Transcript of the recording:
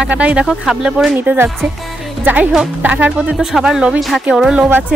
টাকাটাই দেখো খাবলে পরে নিতে যাচ্ছে। যাই হোক, টাকার প্রতি তো সবার লোভই থাকে, ওরও লোভ আছে।